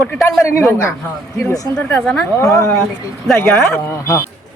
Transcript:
টান মারে নিব গা। কিরকম সুন্দর দেখা না? জায়গা। হ্যাঁ।